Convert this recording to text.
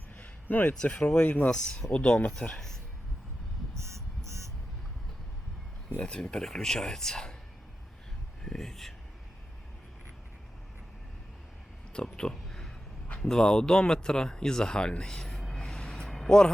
Ну і цифровий у нас одометр. Де він переключається? Тобто два одометра і загальний. Орган.